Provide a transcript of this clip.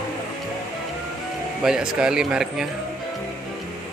Banyak sekali mereknya.